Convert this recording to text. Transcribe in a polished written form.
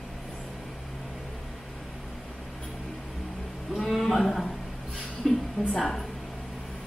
Ano ka? Ang sarap.